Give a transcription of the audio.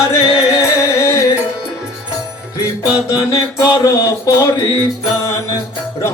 রে, কৃপাদানে কর পরিত্রাণ।